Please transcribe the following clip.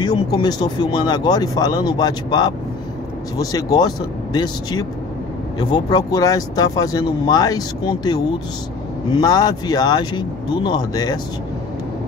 Filmo como eu estou filmando agora e falando um bate-papo. Se você gosta desse tipo, eu vou procurar estar fazendo mais conteúdos na viagem do Nordeste.